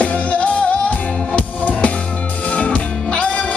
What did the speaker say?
Your love. I am.